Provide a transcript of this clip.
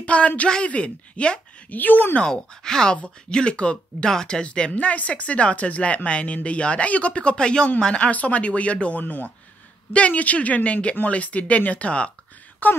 On driving, yeah? You now have your little daughters, them nice sexy daughters like mine in the yard, and you go pick up a young man or somebody where you don't know. Then your children then get molested, then you talk. Come.